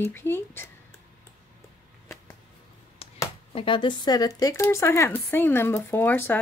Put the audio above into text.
Repeat. I got this set of thickers. I hadn't seen them before, so